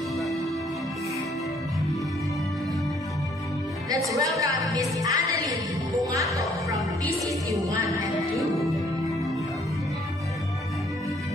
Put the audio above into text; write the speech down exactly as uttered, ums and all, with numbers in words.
Let's welcome Miss Adeline Bungato from P C C one and two.